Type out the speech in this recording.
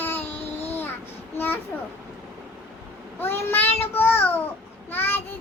ওই মারবো না।